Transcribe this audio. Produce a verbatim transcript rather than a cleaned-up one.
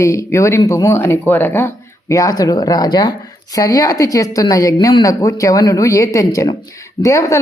వివరింపుము అని కోరగా వ్యాసుడు, రాజా, శర్యాతి చేస్తున్న యజ్ఞమునకు చ్యవనుడు ఏ తెంచెను. దేవతల.